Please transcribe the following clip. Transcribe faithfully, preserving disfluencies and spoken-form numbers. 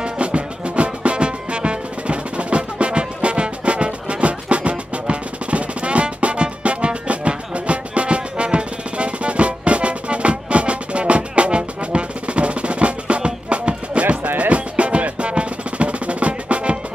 Ya está, ez?